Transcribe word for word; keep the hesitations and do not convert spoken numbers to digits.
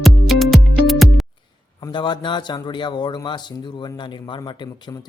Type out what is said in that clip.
અમદાવાદના ચાંદલોડિયા વોર્ડમાં સિંદુરવનના નિર્માણ માટે મુખ્યમંત્રી.